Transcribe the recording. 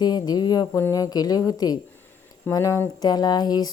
दिव्य पुण्य केले होते, म्हणून त्याला ही.